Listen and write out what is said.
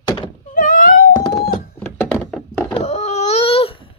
No! Oh.